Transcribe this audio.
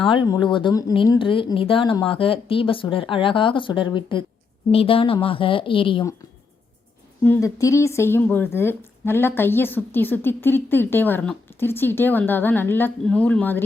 நாள் முழுவதும் நின்று நிதானமாக தீப சுடர் அழகாக சுடர்விட்டு நிதானமாக எரியும். இந்த திரி செய்யும் பொழுது நல்லா கையை சுற்றி சுற்றி திரித்துக்கிட்டே வரணும். திரிச்சிக்கிட்டே வந்தால் தான் நல்லா நூல் மாதிரி.